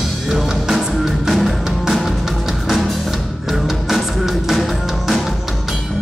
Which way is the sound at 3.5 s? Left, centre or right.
Centre.